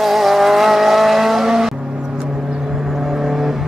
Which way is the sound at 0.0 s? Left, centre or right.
Centre.